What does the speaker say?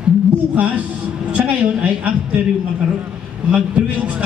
Bukas, sa ngayon ay after yung mag 3 weeks.